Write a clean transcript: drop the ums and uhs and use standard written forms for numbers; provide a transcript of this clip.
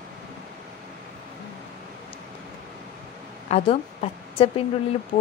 അതും പച്ചപ്പിന്റെ ഉള്ളിൽ.